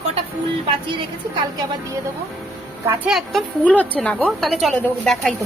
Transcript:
কটা ফুল বাঁচিয়ে রেখেছি, কালকে আবার দিয়ে দেবো। গাছে একদম ফুল হচ্ছে না গো। তাহলে চলো দেখাই তো।